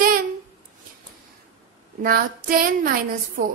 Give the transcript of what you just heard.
10. Now 10 minus 4.